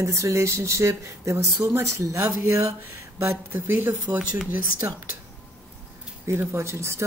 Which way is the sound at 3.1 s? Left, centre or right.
Right.